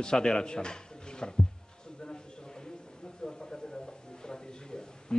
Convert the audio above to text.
الصادرات إن شاء الله. شكرا.